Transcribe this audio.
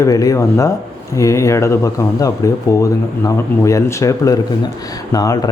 வெளியே வந்தால் இடது பக்கம் வந்து அப்படியே போகுதுங்க. எல் ஷேப்பில் இருக்குங்க. 4.5.